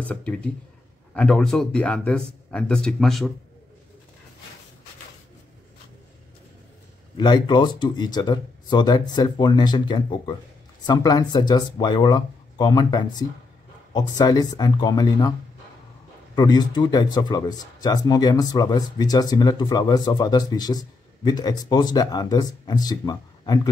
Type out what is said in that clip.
Receptivity, and also the anthers and the stigma should lie close to each other so that self-pollination can occur. Some plants such as viola, common pansy, oxalis and commelina produce two types of flowers: chasmogamous flowers, which are similar to flowers of other species with exposed anthers and stigma, and